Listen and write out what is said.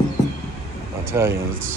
I tell you, it's